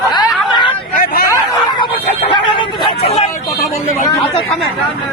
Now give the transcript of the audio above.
কথা বললে। আচ্ছা, থামেন।